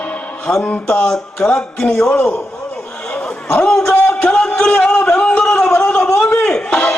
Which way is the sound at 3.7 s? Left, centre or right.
Centre.